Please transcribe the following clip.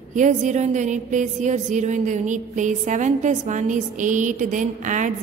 Here 0 in the unit place, here 0 in the unit place. 7 plus 1 is 8, then add